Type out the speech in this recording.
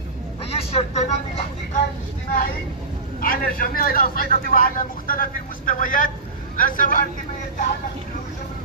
يشهد تنامي الاحتقان الاجتماعي على جميع الأصعدة وعلى مختلف المستويات، لا سواء فيما يتعلق بالهجوم.